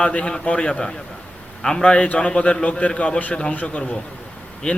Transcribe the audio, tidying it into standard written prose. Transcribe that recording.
হাযিহিল ক্বরিয়াতা, আমরা এই জনপদের লোকদেরকে অবশ্যই ধ্বংস করব।